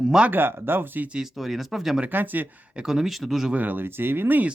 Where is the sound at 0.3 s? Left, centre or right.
Right.